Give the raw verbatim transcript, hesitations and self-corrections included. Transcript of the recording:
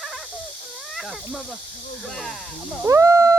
자, 엄마 봐. 와, 엄마.